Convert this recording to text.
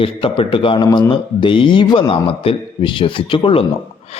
ഇഷ്ടപ്പെട്ടു കാണുമെന്ന് ദൈവനാമത്തിൽ വിശ്വസിച്ചു കൊള്ളുന്നു.